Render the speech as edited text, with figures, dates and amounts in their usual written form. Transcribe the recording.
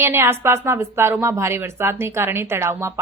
અને આસપાસના વિસ્તારોમાં ભારે વરસાદને કારણે તળાવમાં